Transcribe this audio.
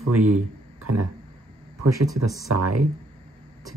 Kind of push it to the side to